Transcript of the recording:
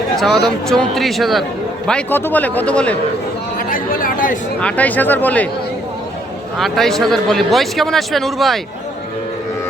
চাওয়া দাম 34,000। ভাই কত বলে? কত বলে? 28,000 বলে। 28,000 বলে। বয়স কেমন আসবে নূর ভাই?